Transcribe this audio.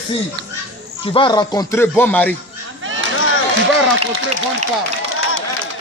Si tu vas rencontrer bon mari, tu vas rencontrer bonne femme.